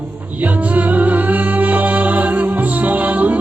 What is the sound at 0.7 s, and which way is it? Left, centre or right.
Music, right.